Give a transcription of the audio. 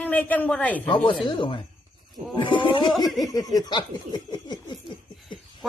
จังไดจังบ่ได้ เขาบ่ซื้อไง โอ้